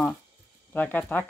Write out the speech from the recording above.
Ó, pra cá tá.